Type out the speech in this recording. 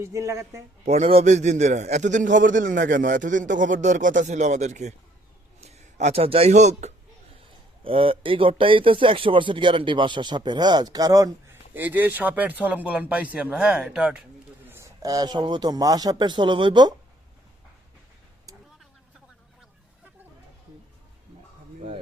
20 দিন লাগাতে। 15-20 দিন ধরে। এতদিন খবর দিলেন না কেন? এতদিন তো খবর দেওয়ার কথা ছিল আমাদেরকে। আচ্ছা যাই হোক, এই ঘরটাই হইতেছে 100% গ্যারান্টি বাসা সাপের। হ্যাঁ, কারণ এই যে সাপের সলম গুলান পাইছি আমরা, হ্যাঁ, এটার সম্ভবত মা সাপের সলম হইব।